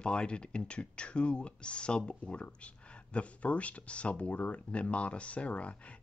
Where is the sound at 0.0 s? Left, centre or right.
Centre.